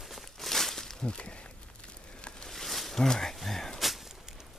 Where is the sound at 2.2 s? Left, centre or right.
Left.